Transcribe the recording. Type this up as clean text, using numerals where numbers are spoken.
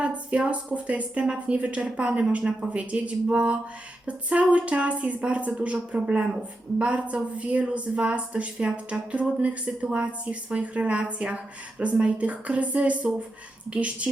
Związków to jest temat niewyczerpany, można powiedzieć, bo to cały czas jest bardzo dużo problemów. Bardzo wielu z Was doświadcza trudnych sytuacji w swoich relacjach, rozmaitych kryzysów, jakichś